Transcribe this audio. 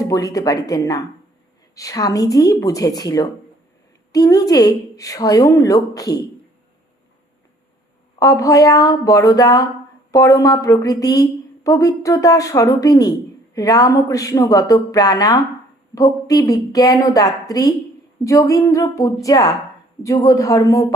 বলিতে পারিতেন না। স্বামীজি বুঝেছিল তিনি যে স্বয়ং লক্ষ্মী। অভয়া বরদা পরমা প্রকৃতি পবিত্রতা স্বরূপিণী রামকৃষ্ণগত প্রাণা ভক্তি বিজ্ঞানদাত্রী যোগীন্দ্র পূজ্যা যুগধর্ম।